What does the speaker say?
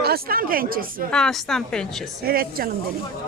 Aslan pençesi. Ha, aslan pençesi. Evet canım benim.